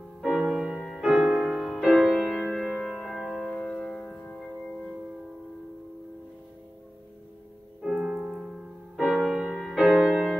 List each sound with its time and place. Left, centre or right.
0.2 s music: centre
2.2 s music: centre
3.5 s music: centre
7.8 s music: centre